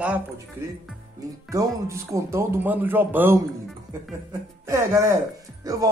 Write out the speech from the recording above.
Pode crer. Linkão no descontão do Mano Jobão, menino. É, galera, eu volto.